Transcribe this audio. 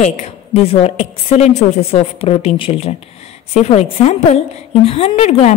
Egg. These are excellent sources of protein, children. Say for example, in 100 gram